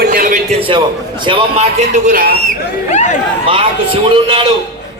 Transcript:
నిలబెట్టిన శవం. శవం మాకెందుకురా? మాకు శివుడు ఉన్నాడు.